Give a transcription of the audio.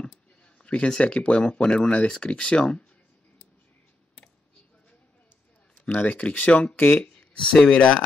Fíjense, aquí podemos poner una descripción. Una descripción que se verá.